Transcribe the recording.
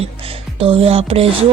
તો હવે આપણે જો.